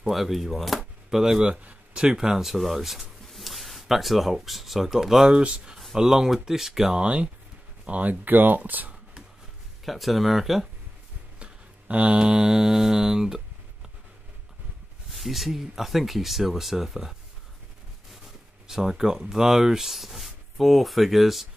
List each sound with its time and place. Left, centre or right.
0.1 s speech: centre
1.1 s speech: centre
1.4 s speech: right; by 5.3 s centre
5.3 s speech: centre
7.0 s speech: right
9.8 s speech: centre
11.3 s mantra: right
15.1 s speech: centre
18.1 s speech: centre